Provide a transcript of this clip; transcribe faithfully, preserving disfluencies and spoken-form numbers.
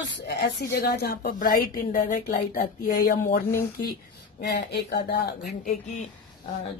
ऐसी जगह जहाँ पर bright indirect light आती है या मॉर्निंग की एक आधा घंटे की।